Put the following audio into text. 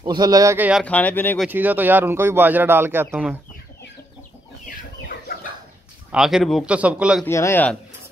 उसे लगा कि यार खाने पीने की कोई चीज़ है तो यार उनको भी बाजरा डाल के आता हूँ मैं। आखिर भूख तो सबको लगती है ना यार।